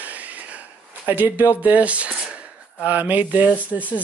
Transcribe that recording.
I did build this. I made this. This is